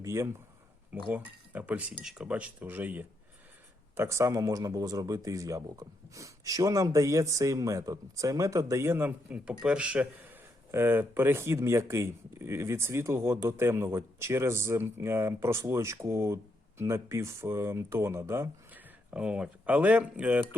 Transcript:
Об'єм мого апельсинчика. Бачите, вже є. Так само можна було зробити і з яблуком. Що нам дає цей метод? Цей метод дає нам, по-перше, перехід м'який від світлого до темного через прослоєчку напівтона. Да? От. Але